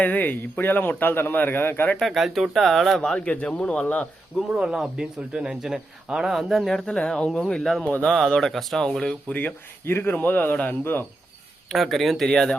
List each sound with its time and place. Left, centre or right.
0.0 s a man's voice: left
2.0 s speech: centre
3.2 s speech: left
4.5 s speech: centre
6.8 s speech: centre
7.9 s a man's voice: left
8.1 s speech: centre
9.8 s speech: left
10.2 s a man's voice: left
11.7 s speech: centre
12.3 s speech: centre